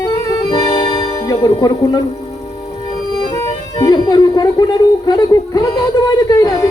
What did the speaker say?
ఎవరు కొనుక్కున్నారు, ఎవరు కొనుక్కున్నారు? కడకు కడతాత వారికైనా.